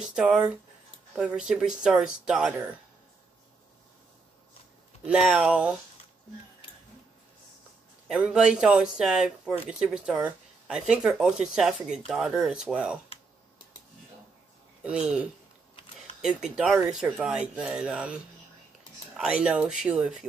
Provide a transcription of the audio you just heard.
Superstar, but for Superstar's daughter. Now, everybody's always sad for the Superstar. I think they're also sad for the daughter as well. I mean, if the daughter survived, then I know she would feel.